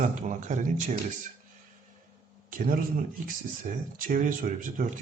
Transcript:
Santim olan karenin çevresi. Kenar uzunluğu x ise çevreyi soruyor bize, 4.